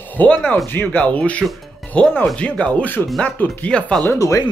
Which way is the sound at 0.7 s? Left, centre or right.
Left.